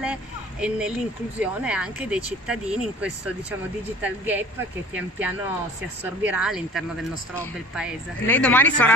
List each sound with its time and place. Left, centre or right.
0.0 s a sound: centre
1.4 s speech: centre
6.0 s speech: centre